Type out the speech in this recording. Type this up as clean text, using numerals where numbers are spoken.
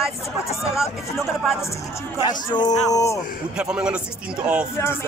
Guys, it's about to sell out. If you're not going to buy this ticket, you're going to miss out. We're performing on the 16th of December.